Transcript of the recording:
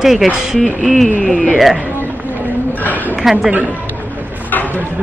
这个区域，看这里。